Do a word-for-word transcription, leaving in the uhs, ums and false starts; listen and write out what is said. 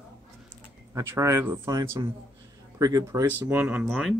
I tried to find some pretty good price one online.